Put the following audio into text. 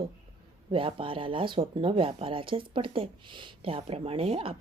व्यापाराला स्वप्न व्यापाराचेच पडते. त्याप्रमाणे.